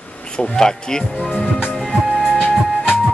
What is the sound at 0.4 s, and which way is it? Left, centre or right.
Speech, centre.